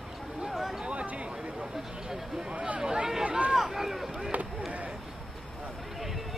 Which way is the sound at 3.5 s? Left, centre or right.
Centre.